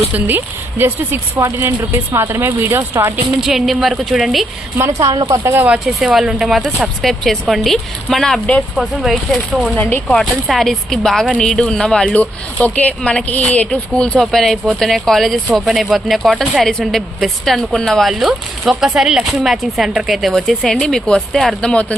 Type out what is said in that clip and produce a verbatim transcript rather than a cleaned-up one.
జరుగుతుంది. Just six forty nine rupees మాత్రమే. Video starting నుంచి ఎండింగ్ వరకు చూడండి. మన ఛానల్ కొత్తగా వాచ్ చేసే వాళ్ళు ఉంటే మాత్రం సబ్స్క్రైబ్ చేసుకోండి. మన అప్డేట్స్ కోసం వెయిట్ చేస్తూ ఉండండి. కాటన్ శారీస్కి బాగా నీడ్ ఉన్న వాళ్ళు, ఓకే, మనకి ఎటు స్కూల్స్ ఓపెన్ అయిపోతున్నాయి, కాలేజెస్ ఓపెన్ అయిపోతున్నాయి, కాటన్ శారీస్ ఉంటే బెస్ట్ అనుకున్న వాళ్ళు ఒక్కసారి లక్ష్మీ మ్యాచింగ్ సెంటర్కి అయితే వచ్చేసేయండి. మీకు వస్తే అర్థమవుతుంది.